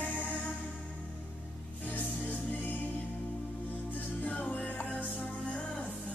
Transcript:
This is me. There's nowhere else on earth.